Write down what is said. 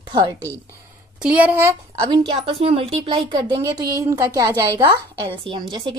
13। Clear है? अब इनके आपस में मल्टीप्लाई कर देंगे तो ये इनका क्या आ जाएगा, एलसीएम। जैसे कि